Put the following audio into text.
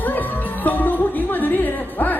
ส่งตัวผู้หญิงมาเดี๋ยวนี้เลยนะ ไป